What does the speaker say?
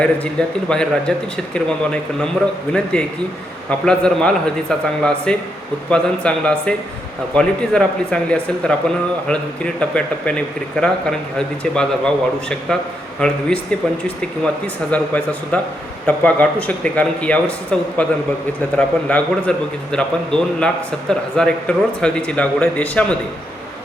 बाहेर जिल्ह्यातील, बाहेर राज्यातील शेतकरी बांधवांना एक नम्र विनंती आहे की आपला जर माल हळदीचा चांगला असेल, उत्पादन चांगलं असेल, क्वालिटी जर आपली चांगली असेल तर आपण हळद विक्री टप्प्याटप्प्याने विक्री करा, कारण की हळदीचे बाजारभाव वाढू शकतात. हळद 20 ते 25 ते किंवा 30 हजार रुपयाचा सुद्धा टप्पा गाठू शकते. कारण की यावर्षीचं उत्पादन बघितलं तर आपण, लागवड जर बघितलं तर आपण 2,70,000 हेक्टरवरच हळदीची लागवड आहे देशामध्ये.